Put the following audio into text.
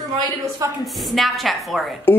All you did was fucking Snapchat for it.